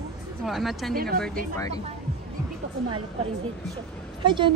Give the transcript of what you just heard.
Oh, I'm attending a birthday party. Dito kumalat pa rin dito siya. Hi, Jen.